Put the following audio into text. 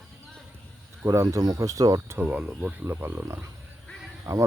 কোরআন তো মুখস্থ, অর্থ বলো বলতে পারলো না। আমার।